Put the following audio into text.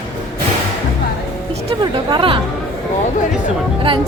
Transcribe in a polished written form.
ഇഷ്ടപ്പെട്ടോ? പറ. ഒരു 5.